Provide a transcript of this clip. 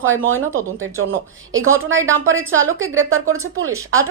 হয় ময়না তদন্তের জন্য। এই ঘটনায় ডাম্পারের চালককে গ্রেপ্তার করেছে পুলিশ। আটক।